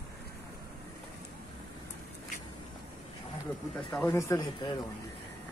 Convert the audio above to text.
Ay, puta, estaba en este letrero, marica.